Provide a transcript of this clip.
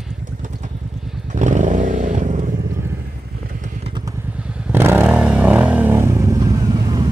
(no speech)